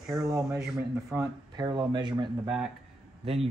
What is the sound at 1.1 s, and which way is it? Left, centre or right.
Speech, centre.